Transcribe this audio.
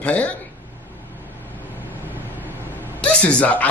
Japan? This is an